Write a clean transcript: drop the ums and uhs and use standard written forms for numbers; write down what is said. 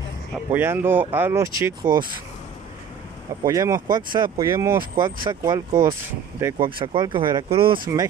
Apoyando a los chicos. Apoyemos Coatza, apoyemos Coatzacoalcos, de Coatzacoalcos, Veracruz, México.